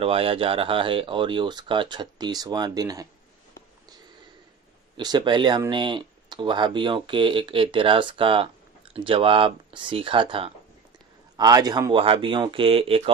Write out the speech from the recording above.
करवाया जा रहा है और ये उसका 36वां दिन है। इससे पहले हमने वहाबियों के एक एतराज़ का जवाब सीखा था। आज हम वहाबियों के एक